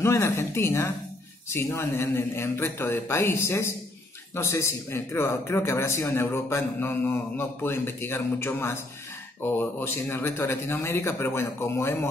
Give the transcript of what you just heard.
No en Argentina, sino en el resto de países. No sé si, creo que habrá sido en Europa, no pude investigar mucho más, o si en el resto de Latinoamérica, pero bueno, como hemos